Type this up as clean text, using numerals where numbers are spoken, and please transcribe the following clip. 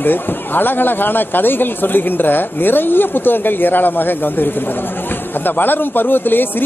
அழகழகான கதைகள் சொல்லுகின்ற நிறைய புத்தகங்கள் ஏராளமாக இங்கே வந்து இருக்கின்றன. அந்த வளரும் பருவத்திலேயே சிறிய.